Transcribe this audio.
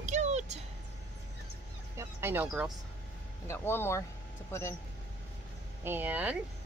Cute. Yep, I know, girls. I got one more to put in. And